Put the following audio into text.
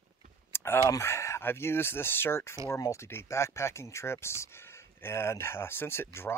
I've used this shirt for multi-day backpacking trips, and since it